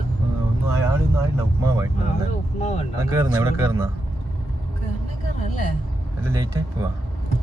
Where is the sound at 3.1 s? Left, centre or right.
Centre.